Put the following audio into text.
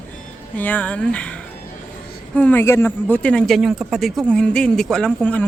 Ayan. Oh my God, buti nandyan yung kapatid ko. Kung hindi, hindi ko alam kung anong